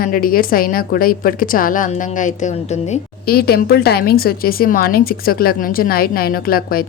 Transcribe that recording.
100 years అయినా కూడా ఇప్పటికీ చాలా అందంగా అయితే ఉంటుంది. ఈ టెంపుల్ టైమింగ్స్ వచ్చేసి మార్నింగ్ 6 o'clock నుంచి నైట్ 9 o'clock.